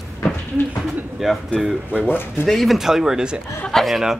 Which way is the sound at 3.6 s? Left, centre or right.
Centre.